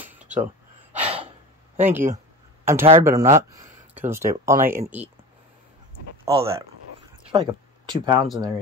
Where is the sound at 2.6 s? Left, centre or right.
Centre.